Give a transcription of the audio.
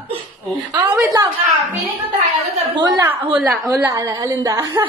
Ah, wait lang. Ah, pili ko tayo. Ano sabi mo? Hula, hula, hula, Alinda.